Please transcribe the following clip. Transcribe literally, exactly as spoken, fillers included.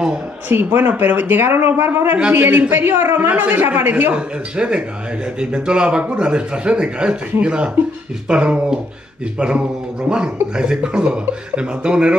Sí, bueno, pero llegaron los bárbaros y el Imperio Romano desapareció. El, el, el Séneca, el que inventó la vacuna, el AstraZeneca este, que era hispano, hispano-romano, de Córdoba. Le mandó un